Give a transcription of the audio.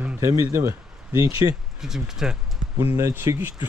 Temiz değil mi? Sizinki? Bizimki de. Bundan çekiş.